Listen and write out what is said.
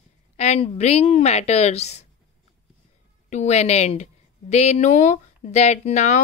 and bring matters to an end. They know that now.